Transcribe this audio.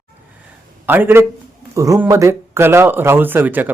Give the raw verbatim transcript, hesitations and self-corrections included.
आणि इकडे रूममध्ये कला राहुलचा विचार.